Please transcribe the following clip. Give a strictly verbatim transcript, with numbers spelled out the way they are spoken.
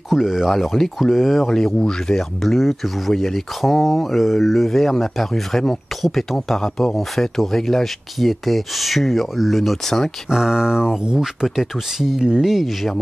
Couleurs. Alors les couleurs, les rouges, verts, bleus que vous voyez à l'écran, euh, le vert m'a paru vraiment trop pétant par rapport en fait au réglage qui était sur le Note cinq. Un rouge peut-être aussi légèrement